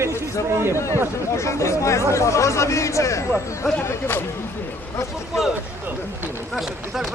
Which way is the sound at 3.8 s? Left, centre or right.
Left.